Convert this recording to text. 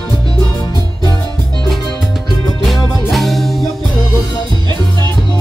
Yo quiero bailar, yo quiero gozar. Esta.